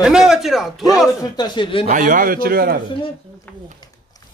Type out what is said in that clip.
Nima o'chiradi? Turaversin. O'chirib tashlaydi. Ha, yo'q, o'chirib beradi.